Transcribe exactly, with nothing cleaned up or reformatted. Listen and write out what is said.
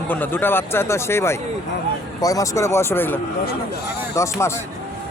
সম্পূর্ণ দুটা বাচ্চা তো সেই ভাই। কয় মাস করে বয়স হবে এগুলো? দশ মাস।